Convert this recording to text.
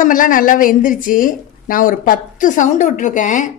எல்லாம் நல்லா வெந்துருச்சு. நான் ஒரு 10 சவுண்டு விட்டுருக்கேன்.